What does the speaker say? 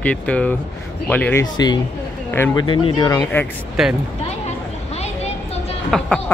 Kereta balik racing. And benda ni dia orang extend.